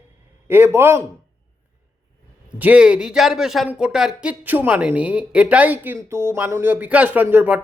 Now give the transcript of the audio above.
এবং যে রিজার্ভেশন কোটার কিচ্ছু মানেনি, এটাই কিন্তু মাননীয় বিকাশ রঞ্জন।